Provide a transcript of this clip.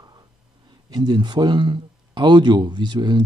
In den vollen audiovisuellen.